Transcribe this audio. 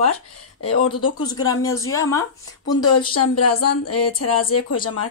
Var. Orada 9 gram yazıyor ama bunu da ölçeceğim birazdan, teraziye koyacağım.